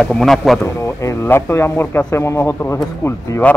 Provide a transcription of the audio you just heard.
Comuna 4. Pero el acto de amor que hacemos nosotros es cultivar.